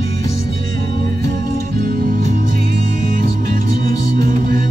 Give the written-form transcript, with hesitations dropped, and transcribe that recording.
Teach me to surrender.